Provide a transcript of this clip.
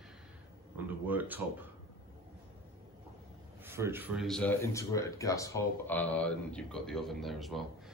Under worktop, fridge, freezer, integrated gas hob, and you've got the oven there as well.